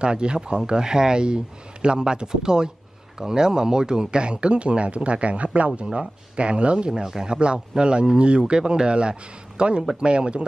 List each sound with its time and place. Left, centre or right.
0.0 s a man's voice: right
6.9 s a man's voice: right
7.3 s speech: right